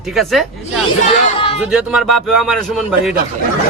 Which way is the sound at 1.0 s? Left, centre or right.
Left.